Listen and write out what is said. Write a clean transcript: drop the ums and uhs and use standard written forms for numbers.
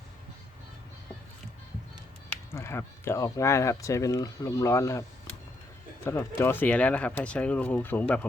นะครับ จะออกง่ายนะครับ ใช้เป็นลมร้อนนะครับ สำหรับจอเสียแล้วนะครับ ให้ใช้อุณหภูมิสูงแบบผม